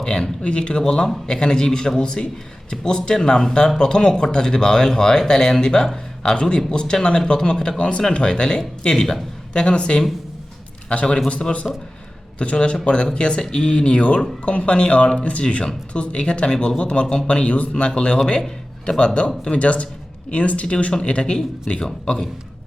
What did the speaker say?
N. ওই যে একটুকে বললাম, এখানে যে বিষয়টা বলছি যে পোস্টের নামটার প্রথম অক্ষরটা যদি ভাওয়েল হয় তাহলে এন দিবা, আর যদি পোস্টের নামের প্রথম অক্ষরটা কনসোনেন্ট হয় তাহলে এ দিবা। তো এখানে সেম, আশা করি বুঝতে পারছো। তো চলে আসো পরে, দেখো কি আছে, in your company or institution. তো এই ক্ষেত্রে আমি বলবো তোমার কোম্পানি ইউজ না করলে হবে, এটা বাদ দাও, তুমি জাস্ট ইনস্টিটিউশন এটাকেই লিখো। ওকে।